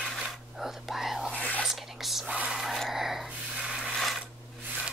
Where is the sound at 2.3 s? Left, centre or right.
Centre.